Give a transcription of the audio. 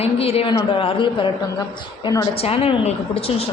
வணங்கி இறைவனோட அருள் பெறட்டுங்க. என்னோடய சேனல் உங்களுக்கு பிடிச்சிருந்துச்சுன்னா.